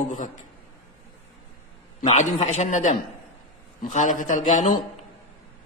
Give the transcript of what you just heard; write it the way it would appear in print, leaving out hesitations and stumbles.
موقفك، ما عاد ينفعش الندم، مخالفة القانون.